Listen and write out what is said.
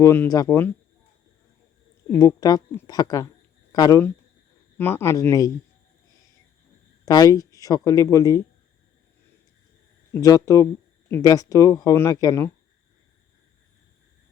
জীবনযাপন, বুকটা ফাঁকা, কারণ মা আর নেই। তাই সকলে বলি, যত ব্যস্ত হও না কেন।